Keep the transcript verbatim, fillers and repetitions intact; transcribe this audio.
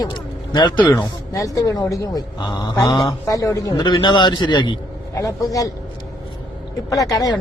നിലത്ത് വീണോ? നിലത്ത് വീണ് ഒടിഞ്ഞു പോയി. ആഹാ. പല്ല് പല്ലൊടിഞ്ഞു പോയി. എന്നിട്ട് പിന്നെ അത് ആര് ശരിയാക്കി? എളപ്പുങ്കൽ ഇപ്പളെ കടയുണ്ട്.